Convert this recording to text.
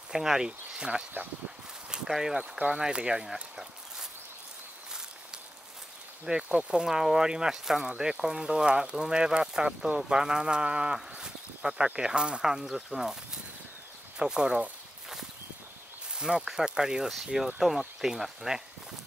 手刈りしました。機械は使わないでやりました。で、ここが終わりましたので、今度は梅畑とバナナ畑半々ずつのところの草刈りをしようと思っていますね。